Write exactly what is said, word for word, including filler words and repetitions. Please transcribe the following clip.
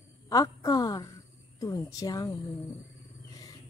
Akar tunjangmu.